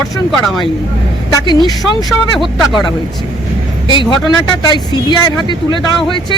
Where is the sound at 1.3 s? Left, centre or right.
Centre.